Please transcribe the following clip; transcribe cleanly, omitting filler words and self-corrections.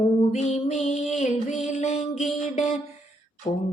புவி மேல் விளங்கிட.